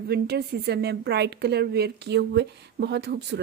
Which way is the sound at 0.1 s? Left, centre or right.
Right.